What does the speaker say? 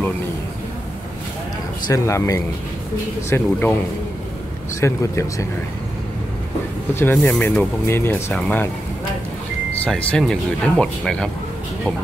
โรนี เส้นราเมง เส้นอุด้ง เส้นก๋วยเตี๋ยวเซี่ยงไฮ้ เพราะฉะนั้นเนี่ยเมนูพวกนี้เนี่ยสามารถ ใส่เส้นอย่างอื่นได้หมดนะครับผม